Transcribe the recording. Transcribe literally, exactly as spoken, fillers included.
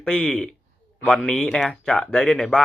ตี้วันนี้นะจะได้เล่นในบ้าน